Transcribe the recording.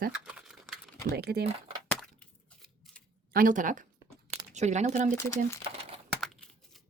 Bunu da ekledim. Aynalı tarak. Şöyle bir aynalı tarağım getirdim.